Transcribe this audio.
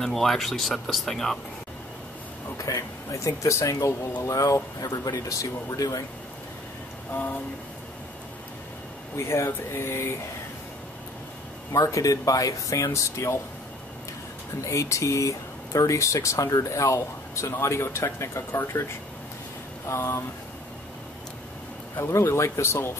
Then we'll actually set this thing up. Okay, I think this angle will allow everybody to see what we're doing. We have a marketed by Pfanstiehl, an AT3600L. It's an Audio-Technica cartridge. I really like this little